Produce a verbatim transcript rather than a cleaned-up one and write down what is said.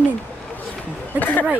Look to the right.